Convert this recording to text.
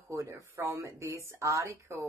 From this article.